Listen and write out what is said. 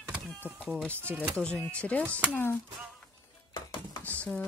Вот такого стиля тоже интересно. С